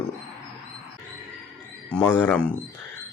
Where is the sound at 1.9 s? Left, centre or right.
Centre.